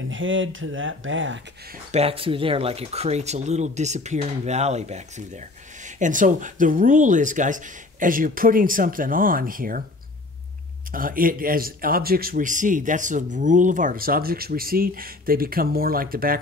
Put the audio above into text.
And head to that back through there, like it creates a little disappearing valley back through there. And so the rule is, guys, as you're putting something on here, as objects recede, that's the rule of art. As objects recede, they become more like the background.